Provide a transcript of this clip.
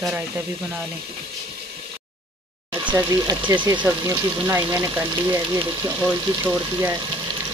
का रायता भी बना लें। अच्छा जी, अच्छे से सब्जियों की भुनाई मैंने कर ली है। ये देखिए ऑयल भी छोड़ दिया है।